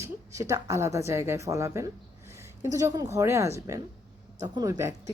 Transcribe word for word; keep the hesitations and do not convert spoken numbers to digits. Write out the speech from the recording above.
সেটা আলাদা জায়গায় ফলাবেন, কিন্তু যখন ঘরে আসবেন তখন ওই ব্যাগ।